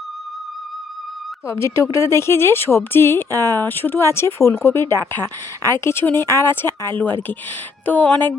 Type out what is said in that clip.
সবজির টুকরোতে দেখি যে সবজি শুধু আছে ফুলকপির ডাঁটা, আর কিছু নেই, আর আছে আলু আর কি। তো অনেক।